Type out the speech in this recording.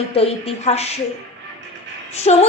তো ইতিহাসে।